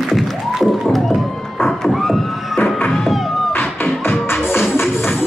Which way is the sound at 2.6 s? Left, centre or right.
Left.